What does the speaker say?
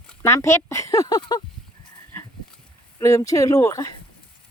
น้ำเพชร ลืมชื่อลูก